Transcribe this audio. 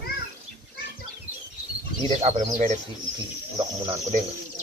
Lii des après mu ngay def ci kii ndox mu naan ko, dégg nga.